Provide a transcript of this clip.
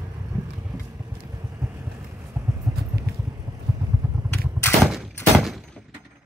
(no speech)